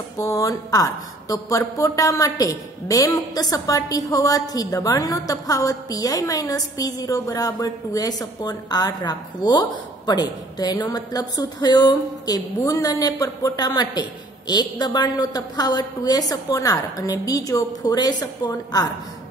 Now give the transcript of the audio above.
Upon R. તો પરપોટા માટે બે મુક્ત સપાટી હોવાથી દબાણનો તફાવત PI minus P0 બરાબર 2S upon R રાખવો પડે. તો એનો મતલબ શું થયો કે બૂંદ અને પરપોટા માટે એક દબાણનો તફાવત 2S upon R અને બીજો 4S upon R.